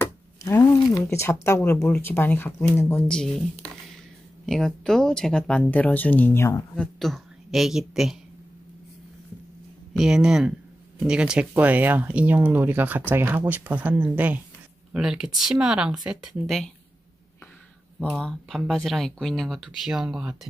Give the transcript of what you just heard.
아유, 뭐 이렇게 잡다구래 뭘 이렇게 많이 갖고 있는 건지. 이것도 제가 만들어준 인형. 이것도 애기 때. 얘는 이건 제 거예요. 인형놀이가 갑자기 하고 싶어 샀는데 원래 이렇게 치마랑 세트인데 뭐 반바지랑 입고 있는 것도 귀여운 것 같은.